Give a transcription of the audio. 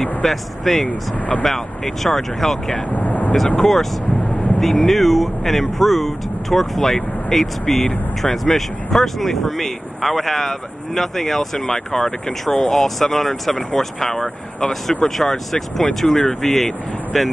The best things about a Charger Hellcat is, of course, the new and improved TorqueFlite 8-speed transmission. Personally, for me, I would have nothing else in my car to control all 707 horsepower of a supercharged 6.2 liter V8 than